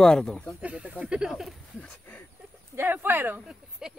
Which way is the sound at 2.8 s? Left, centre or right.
Right.